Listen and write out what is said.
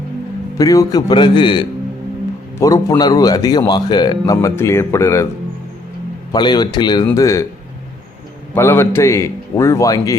பிரிவுக்கு பிறகு பொறுப்புணர்வு அதிகமாக நம்மத்தில் ஏற்படுகிறது. பழையவற்றிலிருந்து பலவற்றை உள்வாங்கி.